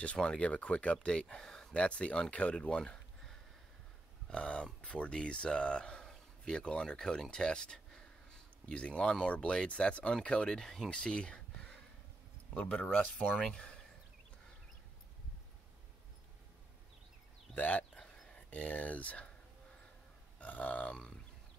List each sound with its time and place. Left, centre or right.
0.0 s speech: left
1.2 s speech: centre
1.7 s speech: left
2.8 s a sound: centre
4.3 s speech: centre
10.5 s speech: centre
10.9 s a sound: centre
12.5 s speech: left
17.6 s speech: left
17.9 s a sound: centre
18.3 s speech: left
20.3 s burping: left